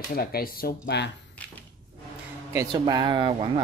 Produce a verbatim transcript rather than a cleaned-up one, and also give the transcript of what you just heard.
Sẽ là cây số ba. Cây số ba vẫn là.